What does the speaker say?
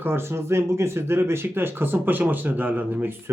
Karşınızdayım. Bugün sizlere Beşiktaş Kasımpaşa maçını değerlendirmek istiyorum.